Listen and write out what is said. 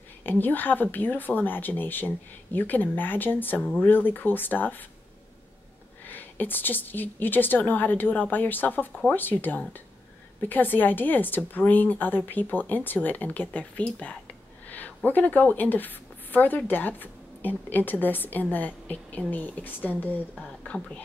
And you have a beautiful imagination. You can imagine some really cool stuff. It's just, you just don't know how to do it all by yourself. Of course you don't. Because the idea is to bring other people into it and get their feedback. We're going to go into further depth into this in the extended comprehension.